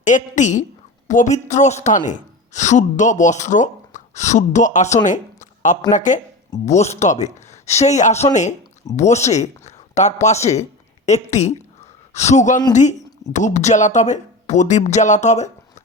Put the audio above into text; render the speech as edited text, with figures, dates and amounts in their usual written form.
একটি পবিত্র স্থানে শুদ্ধ বস্ত্র, শুদ্ধ আসনে আপনাকে বসতে হবে। সেই আসনে বসে তার পাশে একটি সুগন্ধি ধূপ জ্বালাতে হবে, প্রদীপ জ্বালাতে হবে।